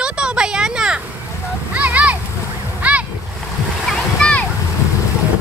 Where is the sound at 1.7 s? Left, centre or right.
Right.